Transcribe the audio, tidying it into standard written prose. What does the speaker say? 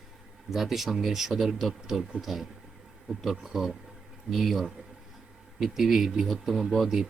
জাতিসংঘের সদর দপ্তর কোথায়? উত্তর খ, নিউ ইয়র্ক। পৃথিবীর বৃহত্তম বদ্বীপ।